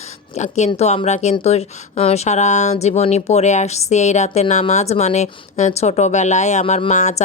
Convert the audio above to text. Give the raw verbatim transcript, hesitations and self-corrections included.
কিন্তু আমরা কিন্তু সারা জীবনই পড়ে আসছি এই রাতে নামাজ। মানে ছোটোবেলায় আমার মা।